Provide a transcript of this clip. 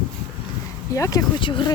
Як я хочу.